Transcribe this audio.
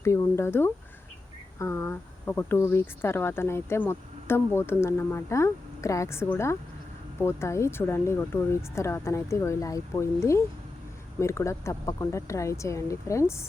ఉండదు. ఒక 2 వీక్స్ తర్వాతనైతే మొత్తం పోతుందన్నమాట. క్రాక్స్ కూడా పోతాయి. చూడండి, 2 వీక్స్ తర్వాతనైతే ఇలా అయిపోయింది. మీరు కూడా తప్పకుండా ట్రై చేయండి ఫ్రెండ్స్.